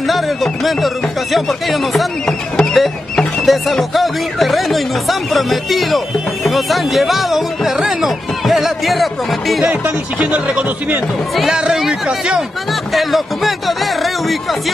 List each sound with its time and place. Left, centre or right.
0.0 s music: centre
2.2 s speech: centre
2.7 s music: centre
9.7 s speech: right
11.5 s speech: centre
12.9 s a sound: centre